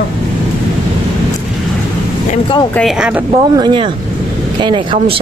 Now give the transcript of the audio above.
Em có một cây iPad 4 nữa nha. Cây này không.